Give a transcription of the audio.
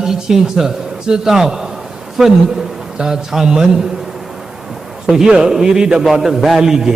1000尺，直到粪场门。 So here we read about the valley gate.